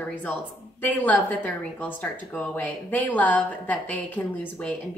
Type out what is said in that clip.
Results. They love that their wrinkles start to go away. They love that they can lose weight and